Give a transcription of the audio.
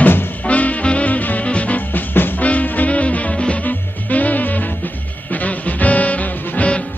(no speech)